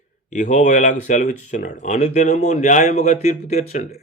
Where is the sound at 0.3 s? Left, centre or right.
Left.